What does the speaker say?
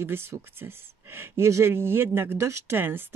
Sukces. Jeżeli jednak dość często